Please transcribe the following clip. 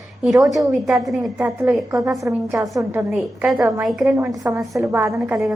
ఈరోజు విద్యార్థిని విద్యార్థులు ఎక్కువగా శ్రమించాల్సి ఉంటుంది. ఇక్కడ మైగ్రేన్ వంటి సమస్యలు బాధను కలిగిస్తాయి.